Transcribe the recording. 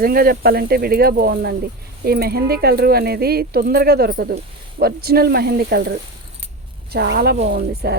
నిజంగా చెప్పాలంటే విడిగా బాగుందండి. ఈ మెహందీ కలరు అనేది తొందరగా దొరకదు. ఒరిజినల్ మెహందీ కలరు చాలా బాగుంది శారీ.